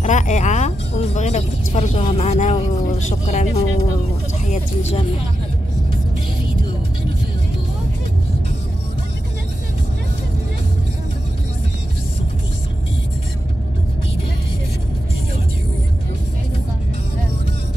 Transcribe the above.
رائعة وبغيناكم تتفرجوها معنا، وشكرا وتحياتي للجميع.